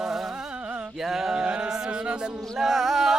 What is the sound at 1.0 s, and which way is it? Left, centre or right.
Music, centre.